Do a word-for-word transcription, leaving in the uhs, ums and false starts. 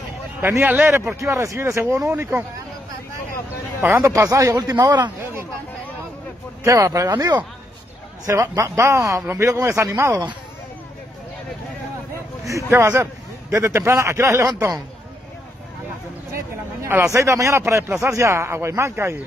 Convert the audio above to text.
Venía alegre porque iba a recibir ese bono único. Pagando pasaje a última hora. ¿Qué va, amigo? Se va, va, va, lo miro como desanimado. ¿Qué va a hacer? Desde temprano, ¿a qué hora se levantó? A las seis de la mañana para desplazarse a, a Guaymanca y...